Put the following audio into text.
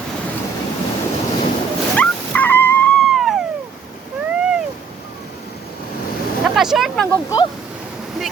Naka-short man gud ko. Di.